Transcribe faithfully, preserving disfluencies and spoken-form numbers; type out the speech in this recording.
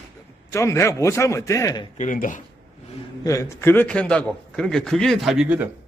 좀 내가 못 살면 어때? 그런다. 예, 그렇게 한다고. 그러니까 그게 답이거든.